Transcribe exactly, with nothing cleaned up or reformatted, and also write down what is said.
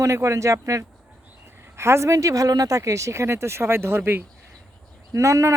মনে করেন যে আপনার হাজব্যান্ডই ভালো না থাকে, সেখানে তো সবাই ধরবেই। নন।